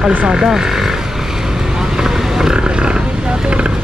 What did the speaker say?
Kalsada.